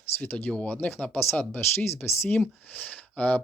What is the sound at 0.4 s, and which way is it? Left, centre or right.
Speech, left.